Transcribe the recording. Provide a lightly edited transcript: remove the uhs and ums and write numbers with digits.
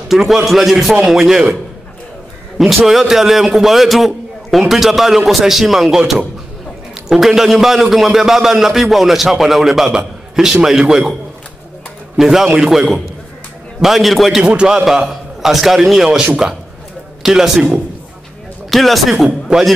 Tulikuwa tunajireform wenyewe. Mtu yoyote aliye mkubwa wetu umpita pale ukosa heshima ngoto. Ukienda nyumbani ukimwambia baba ninapigwa, unachapwa na ule baba. Heshima ilikuweko, nidhamu ilikuweko. Bangi ilikuwa ikivutwa hapa, askari 100 washuka kila siku, kila siku kwa ajili.